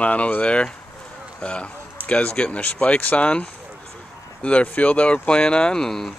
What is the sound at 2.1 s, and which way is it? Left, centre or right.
Speech, left.